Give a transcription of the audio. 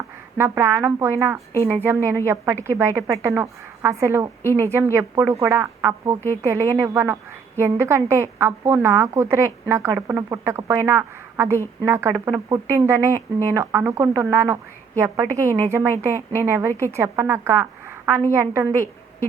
నా ప్రాణం పోయినా ఈ నిజం నేను ఎప్పటికీ బయటపెట్టను. అసలు ఈ నిజం ఎప్పుడు కూడా అప్పుకి తెలియనివ్వను. ఎందుకంటే అప్పు నా కూతురే, నా కడుపున పుట్టకపోయినా అది నా కడుపున పుట్టిందనే నేను అనుకుంటున్నాను. ఎప్పటికీ ఈ నిజమైతే నేను ఎవరికీ చెప్పనక్క అని అంటుంది.